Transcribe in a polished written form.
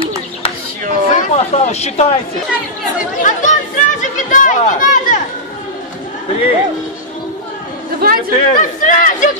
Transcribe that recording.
Цифру осталось, считайте. Антон, сразу кидай, не надо! 3, 4. Да сразу.